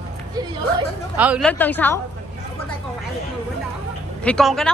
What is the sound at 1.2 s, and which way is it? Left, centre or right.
Speech, centre.